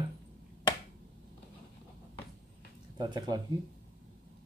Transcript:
Kita cek lagi.